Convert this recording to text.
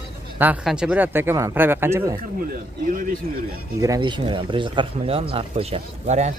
Narxi qancha bo'lyapti, aka, mana? Пробег qancha bo'lyapti? 40 million, 25 ming yurgan. 25 million, 140 million narx qo'yishyapti. Variant.